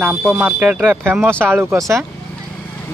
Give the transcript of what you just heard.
ନାମ୍ପୋ ମାର୍କେଟରେ ଫେମସ୍ ଆଳୁ କଷା।